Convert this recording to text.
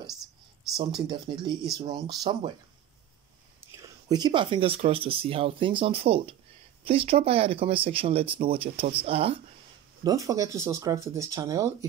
Something definitely is wrong somewhere. We keep our fingers crossed to see how things unfold. Please drop by at the comment section, let us know what your thoughts are. Don't forget to subscribe to this channel.